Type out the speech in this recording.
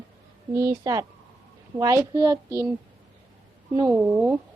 นีสัตว์ไว้เพื่อกินหนู